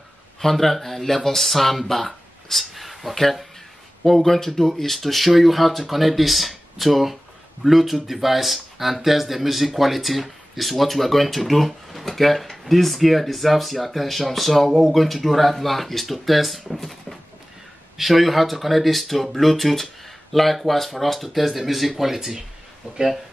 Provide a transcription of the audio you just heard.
111 soundbars. Okay, what we're going to do is to show you how to connect this to Bluetooth device and test the music quality is what we are going to do. Okay, this gear deserves your attention. So what we're going to do right now is to test, show you how to connect this to Bluetooth, likewise for us to test the music quality. Okay.